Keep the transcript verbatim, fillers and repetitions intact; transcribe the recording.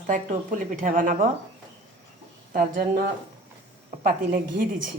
একটু পুলি পিঠা বানাবো, তার জন্য পাতিলে ঘি দিচ্ছি।